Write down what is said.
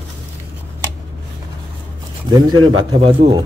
냄새를 맡아봐도